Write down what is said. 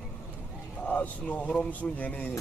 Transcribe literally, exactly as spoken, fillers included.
Ah, sinon hɔrɔnmuso ɲɛnen.